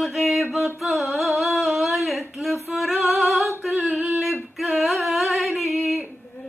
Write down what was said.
الغيبة طالت الفراق اللي بكاني.